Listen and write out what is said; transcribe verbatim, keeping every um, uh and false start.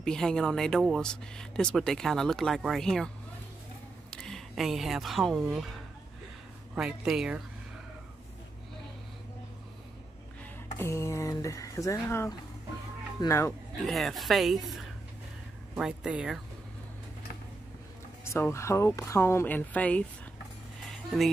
Be hanging on their doors. This is what they kind of look like right here. And you have home right there. And is that all? No, you have faith right there. So hope, home, and faith. And then